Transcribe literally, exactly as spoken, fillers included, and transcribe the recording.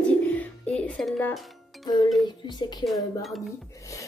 Et celle-là, euh, les cul sec euh, Bardi.